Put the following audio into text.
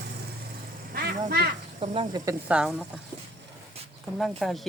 กำลังจะเป็นสาวเนาะค่ะ กำลังถ่ายคลิป